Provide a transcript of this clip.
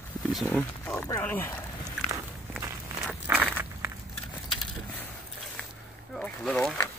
Decent one. Oh, brownie. Oh, little.